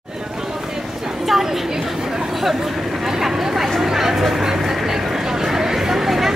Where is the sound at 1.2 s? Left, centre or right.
Centre.